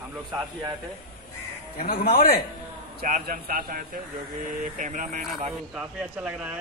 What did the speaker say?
हम लोग साथ ही आए थे। कैमरा घुमाओ रे। 4 जन साथ आए थे, जो कि कैमरा मैन है। बाकी काफ़ी अच्छा लग रहा है।